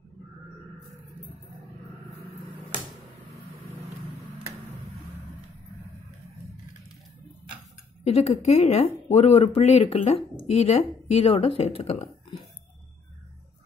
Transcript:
இதுக்கு கீழே ஒரு ஒரு புள்ளி இருக்குல்ல, இதை இதோட சேர்த்துக்கலாம்.